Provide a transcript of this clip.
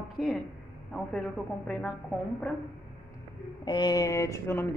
Aqui é um feijão que eu comprei na compra. Deixa eu ver o nome dele.